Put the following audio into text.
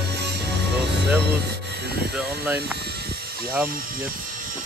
So, servus, wir sind wieder online. Wir haben jetzt